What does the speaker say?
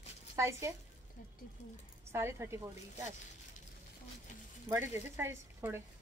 Size क्या? 34। सारे 34 देगी क्या आज? बड़े दे दे साइज थोड़े।